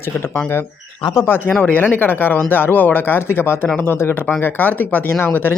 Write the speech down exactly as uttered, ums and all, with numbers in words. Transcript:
வச்சுக்கிட்டு இருப்பாங்க. அப்போ பார்த்தீங்கன்னா ஒரு இளநீ கடைக்காரன் வந்து அருவாவோட கார்த்திகை பார்த்து நடந்து வந்துக்கிட்டு இருப்பாங்க. கார்த்திக் பார்த்தீங்கன்னா அவங்க தெரிஞ்ச.